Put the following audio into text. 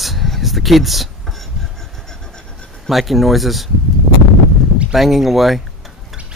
It's the kids making noises, banging away.